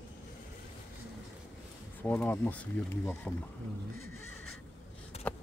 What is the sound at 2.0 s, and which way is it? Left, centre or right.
Speech, centre.